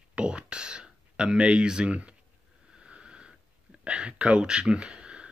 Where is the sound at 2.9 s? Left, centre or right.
Centre.